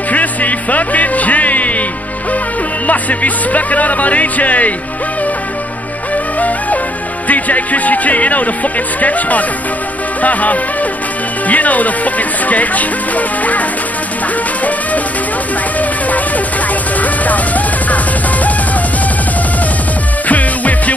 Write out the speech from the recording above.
Chrissy fucking G. Massive respect out of my DJ. DJ Chrissy G, you know the fucking sketch, man. Haha. You know the fucking sketch. Crew, if you